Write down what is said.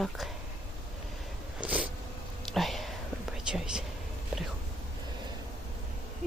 Так. Ай, вибачаюсь.